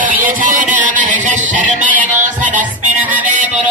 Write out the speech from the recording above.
శర్మయగో సదస్మినః.